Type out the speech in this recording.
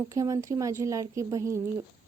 मुख्यमंत्री माझी लाडकी बहीण.